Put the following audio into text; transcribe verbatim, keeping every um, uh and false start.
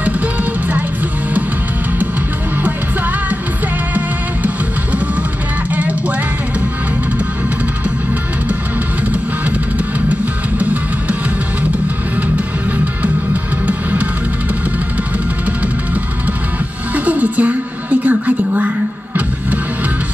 我踮伫遮，你敢有看著我？